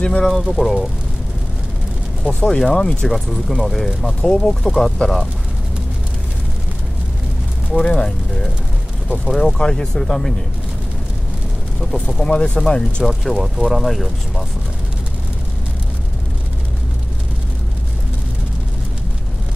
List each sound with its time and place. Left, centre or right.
0.5 s speech: centre
2.2 s speech: centre
3.1 s speech: centre
4.0 s speech: centre
7.7 s speech: centre
9.6 s speech: centre
11.8 s speech: centre
13.0 s speech: centre